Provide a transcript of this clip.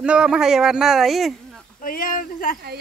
No vamos a llevar nada ahí. No. Oye,